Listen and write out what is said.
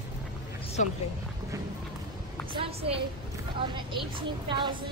Something. So I say on the 18,000.